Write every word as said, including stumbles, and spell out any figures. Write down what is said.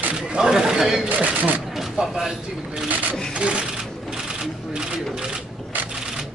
Baby. Popeye chicken, baby. Three for a year, man.